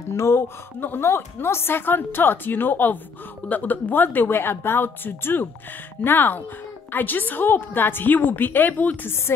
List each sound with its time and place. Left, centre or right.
0.1 s a woman's voice: left